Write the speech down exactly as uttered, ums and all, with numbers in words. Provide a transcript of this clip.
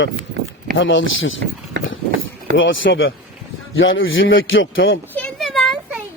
Hem alışır. Asabe. Yani üzülmek yok, tamam. Şimdi ben sayayım.